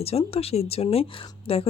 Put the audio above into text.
তো সেই জন্যই দেখো।